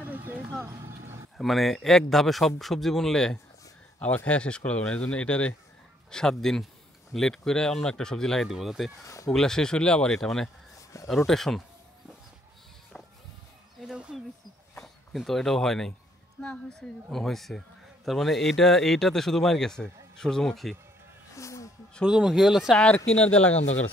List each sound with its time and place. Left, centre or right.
0.0 s a sound: right
0.8 s a sound: right
1.4 s speech: centre
4.0 s speech: left
8.5 s speech: centre
9.0 s speech: left
9.3 s speech: centre
13.8 s a sound: centre
14.8 s speech: centre
21.4 s a sound: left
22.0 s speech: centre
22.8 s speech: centre